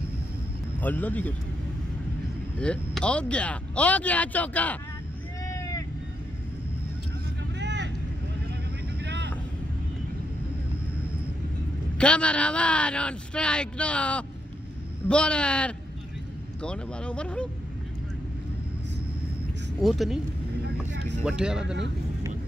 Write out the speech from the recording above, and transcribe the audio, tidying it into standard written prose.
अल्लाह दी कसम। ए, हो गया, हो गया चौका। Qamar Awan on strike now. Bowler कौन है बाहर? उमर फारूक? वो तो नहीं, वट्टे वाला तो नहीं।